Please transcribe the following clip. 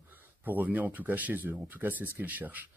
pour revenir en tout cas chez eux. En tout cas, c'est ce qu'ils cherchent.